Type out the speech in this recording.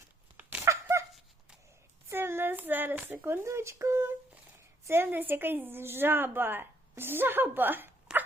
Це в нас зараз, секундочку. Це в нас якась жаба. Жаба.